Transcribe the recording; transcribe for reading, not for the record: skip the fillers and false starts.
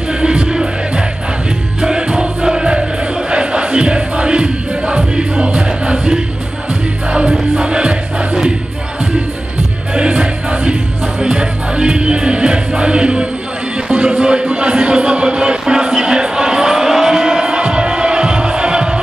Le futur, que les bons se lèvent et les autres restent assis. Yes, Mali, fais ta vie, nous on reste assis. Ça met l'ecstasy et les extasies, ça fait yes Mali, yes Mali. Écoute le flow, écoute la zik, écoute la zik, yes Mali.